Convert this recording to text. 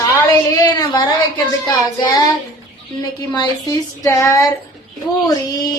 காலையிலேயே நான் வர வைக்கிறதுக்காக இன்னைக்கு my sister puri.